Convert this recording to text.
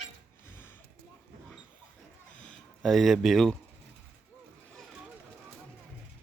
এই যে ভিউ।